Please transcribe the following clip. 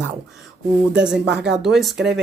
O desembargador escreve.